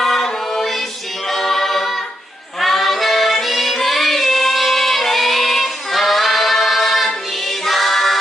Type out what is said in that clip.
바로 이 시간 하나님을 예배합니다.